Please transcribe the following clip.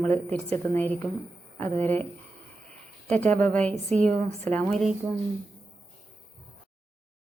നമ്മൾ തിരിച്ചെത്തുന്നതായിരിക്കും. അതുവരെ tata, bye, see you, അസ്സലാമു അലൈക്കും.